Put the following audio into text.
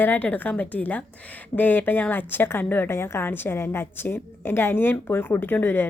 ആയിട്ട് എടുക്കാൻ പറ്റിയില്ല. ദേ ഇപ്പം ഞങ്ങൾ അച്ഛനെ കണ്ടു കേട്ടോ. ഞാൻ കാണിച്ചു തരാം. എന്റെ അച്ഛൻ എന്റെ അനിയൻ പോയി കൂട്ടിക്കൊണ്ട് വരുമായിരുന്നു.